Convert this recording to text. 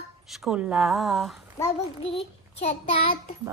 Skola. Baba.